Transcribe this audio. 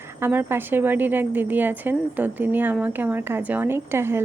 আমার পাশের বাড়ির এক দিদি আছেন, তো তিনি আমাকে আমার কাজে অনেকটা হেল্প।